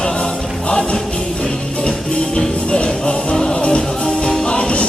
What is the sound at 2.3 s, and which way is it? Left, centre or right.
Music, left.